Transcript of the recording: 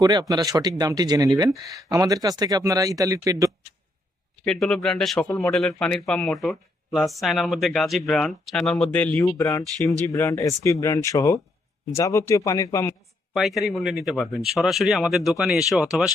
করে আপনারা সঠিক দামটি জেনে নেবেন। আমাদের কাছ থেকে আপনারা ইতালির পেডোলো ব্র্যান্ডের সকল মডেলের পানির pump motor, plus চায়নার মধ্যে গাজী ব্র্যান্ড, চায়নার মধ্যে Liu brand, Simji brand, SP brand সহ যাবতীয় পানির পাম্প পাইকারি মূল্যে নিতে পারবেন। সরাসরি আমাদের দোকানে এসে অথবা।